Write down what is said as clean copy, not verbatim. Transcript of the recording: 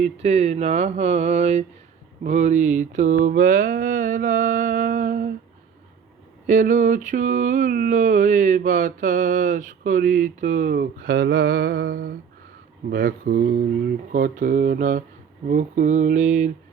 হইতে না হয় ভরিত বেলা, এলো চুল এ বাতাস করিত খেলা। ব্যাকুল কত না বকুলের।